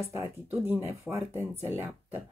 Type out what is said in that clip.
Această atitudine foarte înțeleaptă.